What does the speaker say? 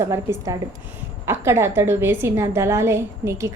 సమర్పిస్తాడు. అక్కడ అతడు వేసిన దళాలే నీకు.